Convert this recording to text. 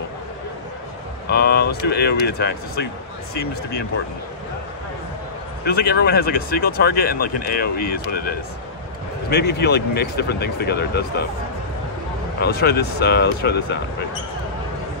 Let's do AoE attacks. This like seems to be important. Feels like everyone has like a single target and like an AoE is what it is. Maybe if you like mix different things together, it does stuff. All right, let's try this. Let's try this out. Right.